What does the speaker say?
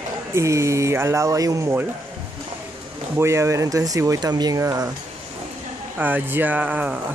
Y al lado hay un mall. Voy a ver entonces si voy también allá.